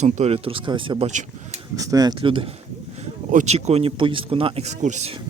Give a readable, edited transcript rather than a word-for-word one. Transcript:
Санаторію Трускавець, я бачу, стоять люди в очікуванні поїздку на екскурсію.